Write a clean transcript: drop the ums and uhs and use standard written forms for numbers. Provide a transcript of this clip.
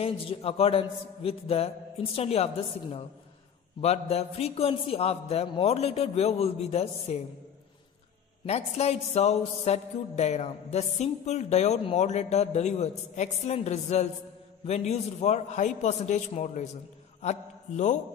Changed accordance with the instantly of the signal, but the frequency of the modulated wave will be the same. Next slide shows circuit diagram. The simple diode modulator delivers excellent results when used for high percentage modulation at low